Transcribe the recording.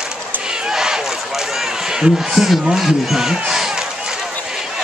Second long for the Comets.